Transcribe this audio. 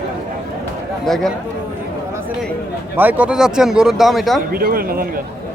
দেখেন ভাই, কত যাচ্ছেন গরুর দাম এটা? ভিডিও করে না।